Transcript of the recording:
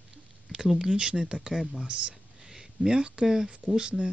Клубничная такая масса. Мягкая, вкусная.